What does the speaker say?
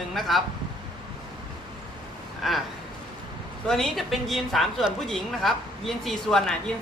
นะครับ ตัวนี้จะเป็นยีน3ส่วนผู้หญิงนะครับ ยีน4ส่วนนะยีน